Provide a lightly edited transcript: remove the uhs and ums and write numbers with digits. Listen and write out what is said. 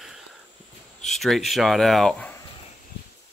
Straight shot out.